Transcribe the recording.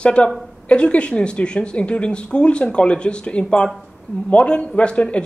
Set up educational institutions including schools and colleges to impart modern Western